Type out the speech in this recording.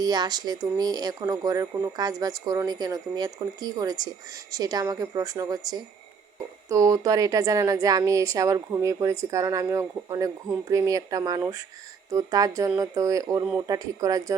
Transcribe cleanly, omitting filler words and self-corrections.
দিয়ে আসলে, তুমি এখনও ঘরের কোনো কাজ বাজ করোনি কেন, তুমি এতক্ষণ কী করেছে, সেটা আমাকে প্রশ্ন করছে। তো ও তো আর এটা জানে না যে আমি এসে আবার ঘুমিয়ে পড়েছি, কারণ আমিও অনেক ঘুমপ্রেমী একটা মানুষ। তো তার জন্য তো ওর মুডটা ঠিক করার জন্য।